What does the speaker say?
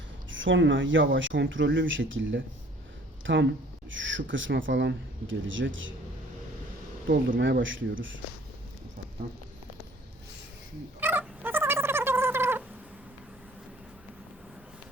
Sonra yavaş, kontrollü bir şekilde tam şu kısma falan gelecek. Doldurmaya başlıyoruz. Ufaktan.